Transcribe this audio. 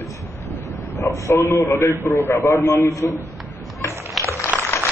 આપ સૌનો હૃદયપૂર્વક આભાર માનું છું.